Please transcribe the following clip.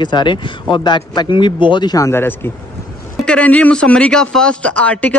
सारे, और back packing भी बहुत ही शानदार है इसकी। करें जी मुसमरी का फर्स्ट आर्टिकल।